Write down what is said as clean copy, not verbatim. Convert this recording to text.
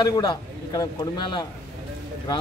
కూడా ఇక్కడ కొడిమ్యాల గ్రామ.